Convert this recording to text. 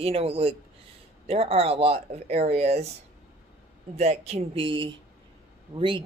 You know, like, there are a lot of areas that can be redone.